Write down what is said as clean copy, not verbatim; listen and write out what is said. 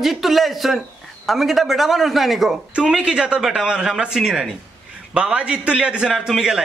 জিদ তুলিয়া দিছইন, আমি কিতা বেটা মানুষ নায় নি গো? তুমি কি জাতর বেটা মানুষ, আমরা চিনি না নি? বাবায় জিদ তুলিয়া দিছইন আর তুমি গেলায়।